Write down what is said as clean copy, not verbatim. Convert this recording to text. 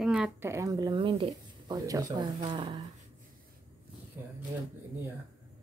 Ini ada emblem di pojok bawah. Ya, ini ya.